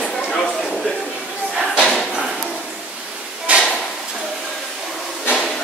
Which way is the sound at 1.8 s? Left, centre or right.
Centre.